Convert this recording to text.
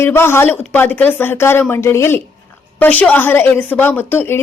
ಇರುವ ಹಾಲು ಉತ್ಪಾದಕರ ಸಹಕಾರ ಮಂಡಳಿಯಲ್ಲಿ ಪಶು ಆಹಾರ ಏರಿಸುವ ಮತ್ತು.